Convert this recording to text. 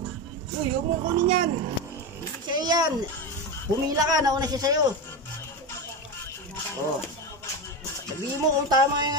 Uy, huwag mo kunin yan. Hindi sa'yo yan. Pumila ka, nauna siya sa'yo. Oh. Sabihin mo kung tama yung